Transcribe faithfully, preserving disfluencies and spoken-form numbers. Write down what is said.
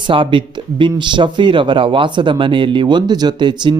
ಸಾಬಿತ್ bin ಶಫೀರವರ ವಾಸದ ಮನೆಯಲ್ಲಿ ಒಂದು ಜೊತೆ ಚಿನ್ನ.